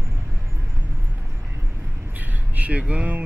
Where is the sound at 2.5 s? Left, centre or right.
Right.